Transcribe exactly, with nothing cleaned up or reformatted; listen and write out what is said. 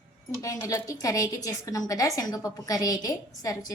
ఇంకా ఇందులోకి కర్రీ అయితే చేసుకున్నాం కదా, శనగపప్పు కర్రీ అయితే సర్వ్.